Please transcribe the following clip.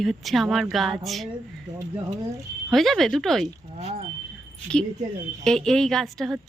হচ্ছে আমার গাছ। দরজা হবে। হয়ে যাবে দুটোই। হ্যাঁ। কি? এই গাছটা হচ্ছে।